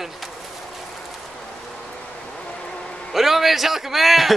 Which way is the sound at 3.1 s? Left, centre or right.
Centre.